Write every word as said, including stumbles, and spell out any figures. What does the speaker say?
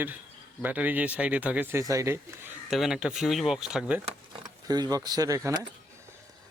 Battery যে সাইডে থাকে সেই সাইডে দেখবেন একটা ফিউজ বক্স থাকবে। ফিউজ বক্সের এখানে।